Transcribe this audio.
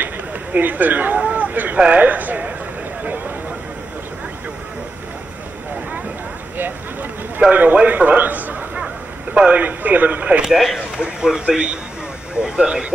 Into two pairs. Going away from us, the Boeing Stearman Kaydet, which was the, or certainly